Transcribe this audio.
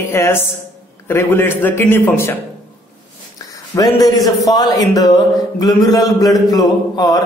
RAS regulates the kidney function. When there is a fall in the glomerular blood flow or